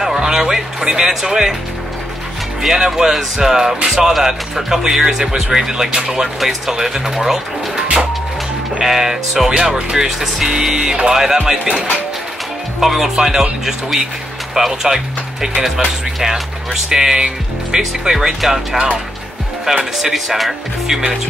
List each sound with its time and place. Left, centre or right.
0.0 s speech: centre
2.6 s speech: centre
12.8 s speech: centre
16.2 s speech: centre